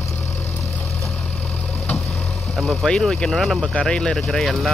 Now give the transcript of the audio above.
நம்ம பயிர் வைக்கணும்னா நம்ம கரையில் இருக்கிற எல்லா